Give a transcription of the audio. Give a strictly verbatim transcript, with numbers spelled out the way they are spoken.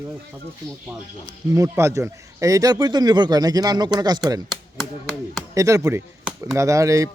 সদস্য মোট পাঁচজন। মোট পাঁচজন। এটার উপরই তো নির্ভর করে নাকি না অন্য কোনো কাজ করেন? এটার পরই। এটার উপরে। দাদার এই।